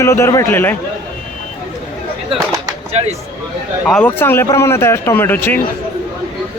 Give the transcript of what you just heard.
Kilo दर भेटलेला आहे. 40. आवक चांगल्या प्रमाणात आहे आज टोमॅटोची.